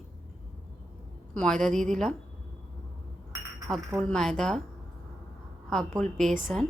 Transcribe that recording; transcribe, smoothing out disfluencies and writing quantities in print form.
ময়দা দিয়ে দিলাম, হাফ বোল ময়দা, হাফ বোল বেসন।